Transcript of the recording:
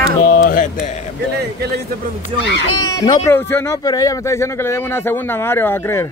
Bojete. ¿Qué le dice producción? No, producción no, pero ella me está diciendo que le demos una segunda a Mario, vas a creer.